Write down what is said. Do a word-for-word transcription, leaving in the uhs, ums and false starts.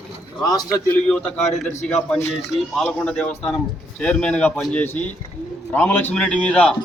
రాష్ట్ర తెలుగు యువత కార్యదర్శిగా పనిచేసి, పాలకొండ దేవస్థానం చైర్మన్గా పనిచేసి, రామలక్ష్మిరెడ్డి మీద.